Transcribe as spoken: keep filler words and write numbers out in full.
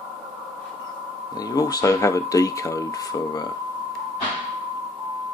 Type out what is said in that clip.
Now you also have a decode for uh,